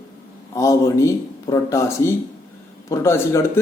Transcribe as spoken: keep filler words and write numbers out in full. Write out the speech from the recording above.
ஆவணி, புரட்டாசி. புரட்டாசிக்கு அடுத்து.